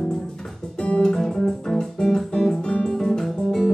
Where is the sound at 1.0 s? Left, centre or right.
Centre.